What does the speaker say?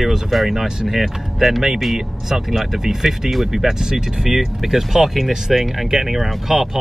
Are very nice in here, then maybe something like the V50 would be better suited for you, because parking this thing and getting around car